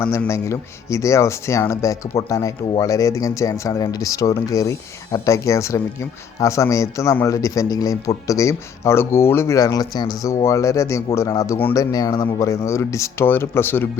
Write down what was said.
ആണെന്നുണ്ടെങ്കിലും ഇതേ അവസ്ഥയാണ്. ബാക്ക് പൊട്ടാനായിട്ട് വളരെയധികം ചാൻസാണ്. രണ്ട് ഡിസ്ട്രോയറും കയറി അറ്റാക്ക് ചെയ്യാൻ ശ്രമിക്കും. ആ സമയത്ത് നമ്മളുടെ ഡിഫെൻഡിങ് ലൈൻ പൊട്ടുകയും അവിടെ ഗോൾ വീഴാനുള്ള ചാൻസസ് വളരെയധികം കൂടുതലാണ്. അതുകൊണ്ട് തന്നെയാണ് നമ്മൾ പറയുന്നത് ഒരു ഡിസ്ട്രോയർ പ്ലസ് ഒരു